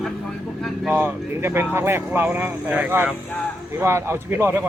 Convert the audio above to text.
ก็ถึงจะเป็นครั้งแรกของเรานะแต่ก็ ถือว่าเอาชีวิตรอดไว้ก่อน